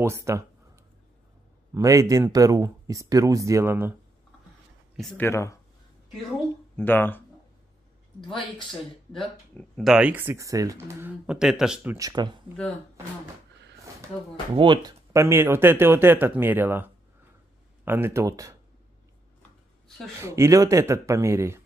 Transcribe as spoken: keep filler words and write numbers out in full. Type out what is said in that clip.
Просто. Made in Peru. Из Перу сделано. Из Пера. Перу? Да. два икс эль, да? Да, икс икс эль. Мгм. Вот эта штучка. Да, на. Давай. Вот, померь. Вот это, вот этот мерила, а не тот. Це що? Или вот этот померяй.